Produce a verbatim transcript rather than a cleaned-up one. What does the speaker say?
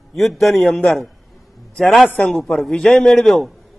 યુદ્ધની અંદર જરાસંઘ ઉપર વિજય મેળવ્યો.